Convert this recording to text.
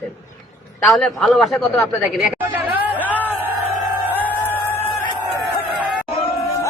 তাহলে ভালোবাসা কত আপনি দেখেন।